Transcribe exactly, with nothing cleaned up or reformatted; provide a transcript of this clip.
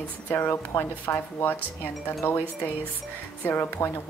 Is zero point five watt and the lowest is zero point